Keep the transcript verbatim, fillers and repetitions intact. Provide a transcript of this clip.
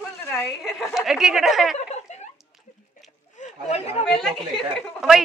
खुल रहा है। एक एक वही।